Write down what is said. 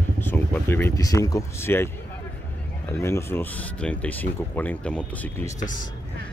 Son 4:25, sí hay al menos unos 35, 40 motociclistas.